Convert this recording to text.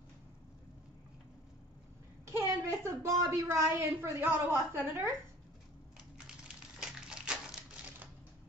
Canvas of Bobby Ryan for the Ottawa Senators.